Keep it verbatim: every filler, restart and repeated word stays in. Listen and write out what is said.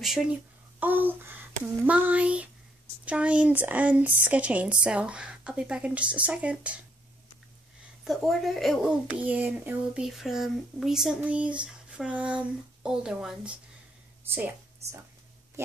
Showing you all my drawings and sketching, so I'll be back in just a second. The order it will be in, it will be from recently's, from older ones. So yeah, so yeah.